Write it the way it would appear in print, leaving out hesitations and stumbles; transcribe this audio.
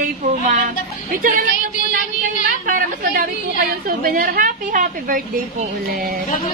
Po, ma'am. Picture lang po namin kayo, ma'am, para mas madami po kayong souvenir. Happy, happy birthday po ulit.